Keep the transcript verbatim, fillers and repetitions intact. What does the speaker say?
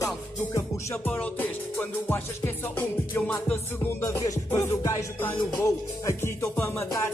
Nunca puxa para o três. Quando achas que é só um, eu mato a segunda vez. Mas o gajo tá no voo, aqui tô para matar.